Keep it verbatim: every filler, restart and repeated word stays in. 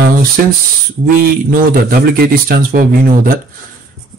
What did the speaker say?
Now since we know that W K T stands for, we know that.